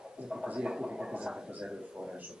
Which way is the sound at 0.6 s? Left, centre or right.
Centre.